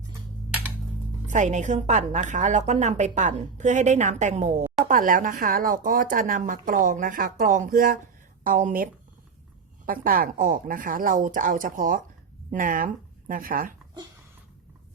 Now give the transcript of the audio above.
ใส่ในเครื่องปั่นนะคะ แล้วก็นำไปปั่นเพื่อให้ได้น้ำแตงโมพอปั่นแล้วนะคะ เราก็จะนำมากรองนะคะ กรองเพื่อเอาเม็ด ต่างๆออกนะคะ เราจะเอาเฉพาะน้ำนะคะ